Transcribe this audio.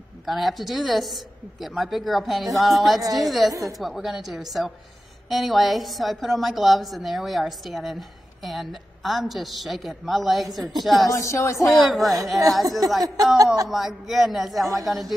I'm going to have to do this. Get my big girl panties on and let's do this. That's what we're going to do. So anyway, so I put on my gloves, and there we are standing. And I'm just shaking. My legs are just quivering. And I was just like, oh my goodness, how am I going to do